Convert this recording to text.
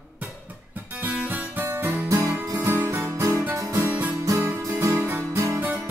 (no speech)